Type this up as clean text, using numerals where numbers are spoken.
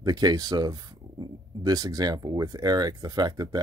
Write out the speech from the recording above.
The case of this example with Eric, the fact that